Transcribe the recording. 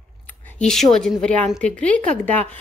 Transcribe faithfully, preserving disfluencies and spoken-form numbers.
Еще один вариант игры, когда